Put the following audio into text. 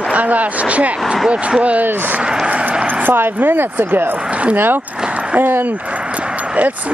I last checked, which was 5 minutes ago, you know? And it's